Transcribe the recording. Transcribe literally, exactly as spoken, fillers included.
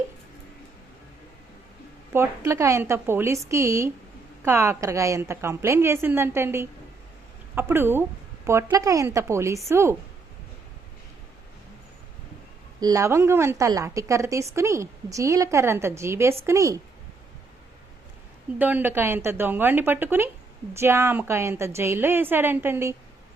పొట్లకాయంత పోలీస్కి కాకరకాయంత కంప్లైంట్ చేసిందంటండి. అప్పుడు పొట్లకాయంత పోలీసు లవంగం అంతా లాటికర్ర తీసుకుని, జీలకర్ర అంత జీబేసుకుని, దొండకాయంత దొంగవాణ్ణి పట్టుకుని జామకాయంత జైల్లో వేశాడంటండి.